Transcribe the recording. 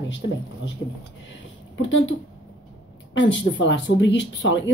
Também, logicamente. Portanto, antes de falar sobre isto, pessoal, eu